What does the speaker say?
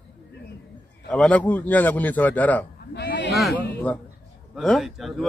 Havana kunyanya kunetsa vadhara ava.